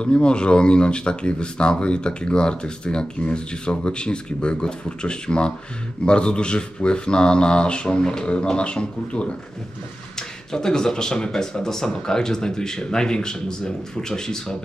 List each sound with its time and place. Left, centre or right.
0.0 s speech: left
10.1 s speech: centre